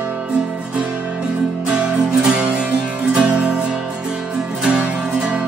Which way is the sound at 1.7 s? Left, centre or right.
Centre.